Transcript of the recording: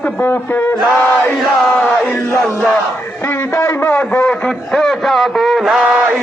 বুকে লা ইলাহা ইল্লাল্লাহ, বিদায় মাগো যুদ্ধে যাব লা।